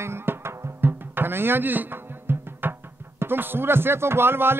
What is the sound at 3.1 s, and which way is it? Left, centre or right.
Speech, right.